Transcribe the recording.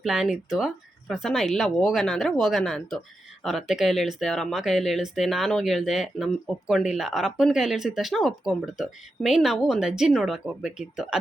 Plan ಇತ್ತು. ಪ್ರಸನ್ನ ಇಲ್ಲ ಹೋಗೋಣ ಅಂದರೆ ಹೋಗೋಣ ಅಂತು. ಅವ್ರ ಅತ್ತೆ ಕೈಯಲ್ಲಿ ಹೇಳಿಸ್ದೆ, ಅವ್ರ ಅಮ್ಮ ಕೈಯಲ್ಲಿ ಹೇಳಿಸ್ದೆ, ನಾನು ಹೋಗಿ ಹೇಳ್ದೆ, ನಮ್ಮ ಒಪ್ಕೊಂಡಿಲ್ಲ. ಅವ್ರ ಅಪ್ಪನ ಕೈಯಲ್ಲಿ ಹೇಳ್ಸಿದ ತಕ್ಷಣ ಒಪ್ಕೊಂಡ್ಬಿಡ್ತು. ಮೇಯ್ನ್ ನಾವು ಒಂದು ಅಜ್ಜಿನ ನೋಡೋಕೆ ಹೋಗ್ಬೇಕಿತ್ತು.